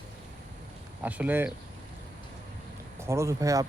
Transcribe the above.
আসলে খরচ ভাই।